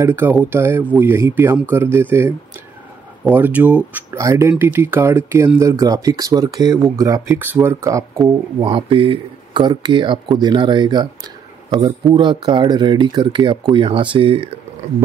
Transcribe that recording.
का होता है वो यहीं पे हम कर देते हैं। और जो आइडेंटिटी कार्ड के अंदर ग्राफिक्स वर्क है वो ग्राफिक्स वर्क आपको वहाँ पे करके आपको देना रहेगा। अगर पूरा कार्ड रेडी करके आपको यहाँ से।